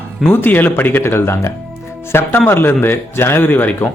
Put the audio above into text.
107 படிக்கட்டுகள் தாங்க. செப்டம்பர்ல இருந்து ஜனவரி வரைக்கும்.